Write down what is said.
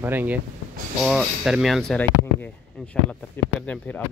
भरेंगे और दरमियान से रखेंगे इंशाअल्लाह। तरतीब करते हैं फिर आप।